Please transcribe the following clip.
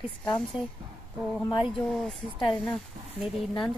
किस काम से। तो हमारी जो सिस्टर है ना, मेरी नंद।